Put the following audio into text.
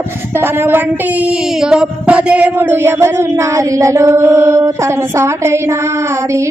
తన వంటి గొప్ప దేవుడు ఎవరున్నారిలలో? తన సాటైన.